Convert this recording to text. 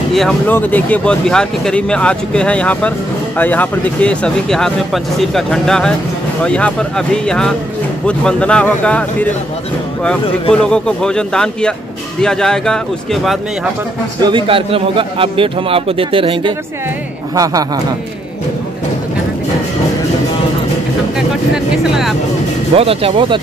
ये हम लोग देखिए बौद्ध विहार के करीब में आ चुके हैं। यहाँ पर देखिए सभी के हाथ में पंचशील का झंडा है और यहाँ पर अभी यहाँ बुद्ध वंदना होगा, फिर भिक्षु लोगों को भोजन दान किया दिया जाएगा। उसके बाद में यहाँ पर जो भी कार्यक्रम होगा अपडेट हम आपको देते रहेंगे। हाँ हाँ हाँ हाँ, कैसा लगा आपको? बहुत अच्छा, बहुत अच्छा।